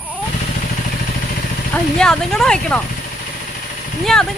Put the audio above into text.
ഇനി അതും കൂടെ വെക്കണോ? ഇനി അതും.